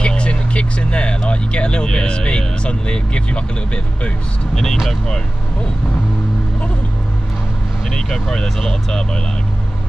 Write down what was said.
It kicks in there, like you get a little bit of speed and suddenly it gives you like a little bit of a boost. In Eco Pro. Ooh. In Eco Pro there's a lot of turbo lag.